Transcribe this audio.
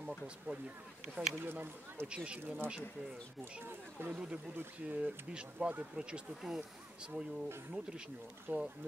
Господніх, нехай дає нам очищення наших душ. Коли люди будуть більш дбати про чистоту свою внутрішню, то не